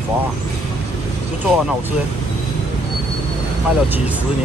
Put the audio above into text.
哇，不错，很好吃，卖了几十年。